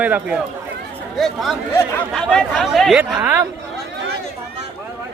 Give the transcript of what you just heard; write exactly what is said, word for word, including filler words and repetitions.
दाखवूया. ये थांब.